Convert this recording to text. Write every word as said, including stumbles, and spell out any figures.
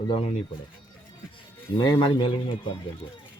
દાણો નહીં પડે. મેં મારી મેલડીનો જ પાક દેજો.